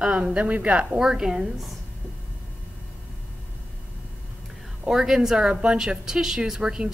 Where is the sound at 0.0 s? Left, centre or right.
Centre.